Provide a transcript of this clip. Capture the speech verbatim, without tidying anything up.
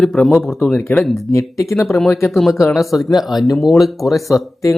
ഒരു പ്രമോ പുറത്തു വന്നിരിക്കുകയാണ്. ഞെട്ടിക്കുന്ന പ്രമോയ്ക്കകത്ത് നമുക്ക് കാണാൻ സാധിക്കുന്ന അനുമോള് കുറെ സത്യങ്ങൾ.